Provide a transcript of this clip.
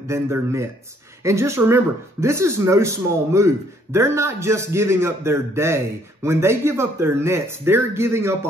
than their nets. And just remember, this is no small move. They're not just giving up their day. When they give up their nets, they're giving up a